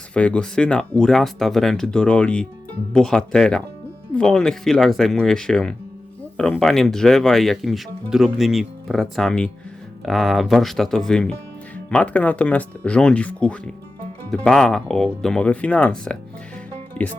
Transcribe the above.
Swojego syna urasta wręcz do roli bohatera. W wolnych chwilach zajmuje się rąbaniem drzewa i jakimiś drobnymi pracami warsztatowymi. Matka natomiast rządzi w kuchni, dba o domowe finanse. Jest